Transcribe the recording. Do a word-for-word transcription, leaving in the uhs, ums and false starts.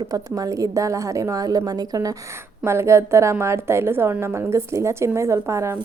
ಹೊತ್ತು ಮಲಗಿದ್ದ. ಲಹರಿನೂ ಆಗಲೇ ಮನೆ ಕಣ್ಣ ಮಲಗೋ ಥರ ಮಾಡ್ತಾಯಿದ್ಲು. ಸೊ ಅವಳನ್ನ ಮಲಗಿಸ್ಲಿಲ್ಲ. ಚಿನ್ಮಯ್ ಸ್ವಲ್ಪ ಆರಾಮ್.